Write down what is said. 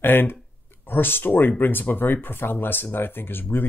And her story brings up a very profound lesson that I think is really